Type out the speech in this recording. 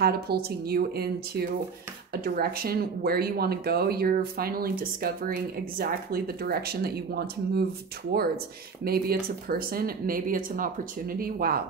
Catapulting you into a direction where you want to go. You're finally discovering exactly the direction that you want to move towards. Maybe it's a person, maybe it's an opportunity. Wow.